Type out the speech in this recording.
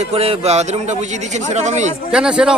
করে বাথরুমটা বুঝিয়ে দিচ্ছেন সেরকমই? কেন সেরকম।